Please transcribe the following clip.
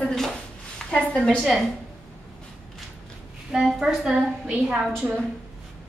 Test the machine. Then first we have to